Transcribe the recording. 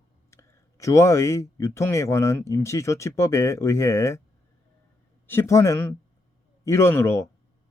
주화의 유통에 관한 임시조치법에 의해 시판은 1원으로.